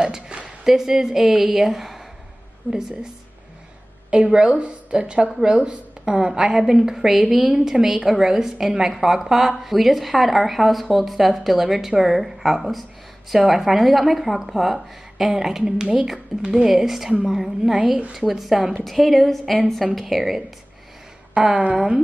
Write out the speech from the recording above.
But this is a, what is this? A roast, a chuck roast. I have been craving to make a roast in my crock pot. We just had our household stuff delivered to our house. So I finally got my crock pot and I can make this tomorrow night with some potatoes and some carrots.